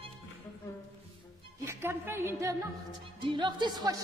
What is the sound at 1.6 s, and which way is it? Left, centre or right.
Music, centre.